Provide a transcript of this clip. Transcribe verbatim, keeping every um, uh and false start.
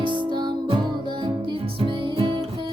İstanbul'dan gitmeyi.